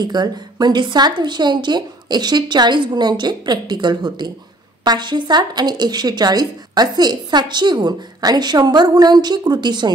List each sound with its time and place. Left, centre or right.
0.0 s a woman's voice: right